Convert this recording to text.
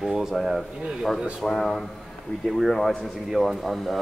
Bulls. I have Art the Clown. We were in a licensing deal on.